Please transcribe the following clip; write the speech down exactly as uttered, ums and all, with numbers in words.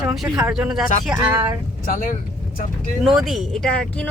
মাংস খাওয়ার জন্য যাচ্ছি। আর চালের চাপটি নদী, এটা কি?